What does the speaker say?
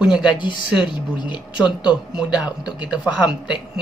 Punya gaji RM1,000. Contoh mudah untuk kita faham teknik.